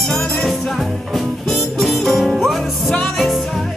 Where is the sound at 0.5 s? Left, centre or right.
Centre.